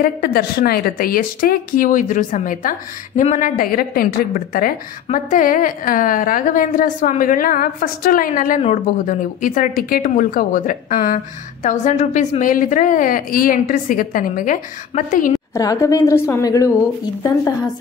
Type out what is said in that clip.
Direct ದರ್ಶನ ಇರುತ್ತೆ. ಎಷ್ಟೇ ಕ್ಯೂ ಇದ್ರೂ ಸಮೇತ ನಿಮ್ಮನ್ನು ಡೈರೆಕ್ಟ್ ಎಂಟ್ರಿಗೆ ಬಿಡ್ತಾರೆ. ಮತ್ತು ರಾಘವೇಂದ್ರ ಸ್ವಾಮಿಗಳನ್ನ ಫಸ್ಟ್ ಲೈನಲ್ಲೇ ನೋಡಬಹುದು ನೀವು. ಈ ಥರ ಟಿಕೆಟ್ ಮೂಲಕ ಹೋದರೆ 1000 ರುಪೀಸ್ ಮೇಲಿದ್ರೆ ಈ ಎಂಟ್ರಿ ಸಿಗುತ್ತೆ ನಿಮಗೆ. ಮತ್ತು ರಾಘವೇಂದ್ರ ಸ್ವಾಮಿಗಳು ಇದ್ದಂತಹ.